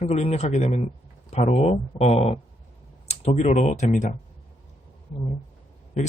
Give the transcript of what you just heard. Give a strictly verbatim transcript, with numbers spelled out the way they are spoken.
한글로 입력하게 되면 바로 어, 독일어로 됩니다. 여기.